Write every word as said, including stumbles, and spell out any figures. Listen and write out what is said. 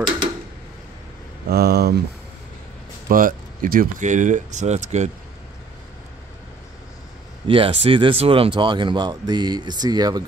Um, but you duplicated it, so that's good. Yeah, see, this is what I'm talking about. The see, you have a